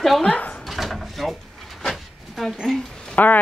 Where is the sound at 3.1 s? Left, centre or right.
Left.